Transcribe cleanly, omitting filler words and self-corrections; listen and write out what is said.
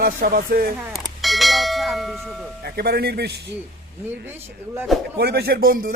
সাপ আছে। হ্যাঁ, এগুলো হচ্ছে আনবিষ, একেবারে নির্বিষ। জি, নির্বিষ, এগুলা পরিবেশের বন্ধু।